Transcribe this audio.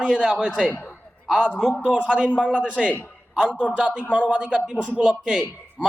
দেওয়া হয়েছে। আজ মুক্ত স্বাধীন বাংলাদেশে আন্তর্জাতিক মানবাধিকার দিবস উপলক্ষে।